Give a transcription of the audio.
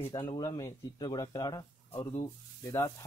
හිතන්න පුළුවන් මේ චිත්‍ර ගොඩක් වෙලාවට අවුරුදු 2000.